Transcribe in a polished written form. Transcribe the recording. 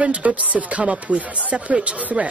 Groups have come up with separate threats.